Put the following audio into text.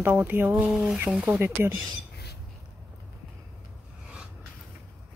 Tàu tiêu súng cô thì tiêu đi.